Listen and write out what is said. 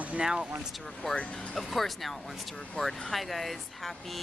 Now it wants to record. Of course now it wants to record. Hi guys, happy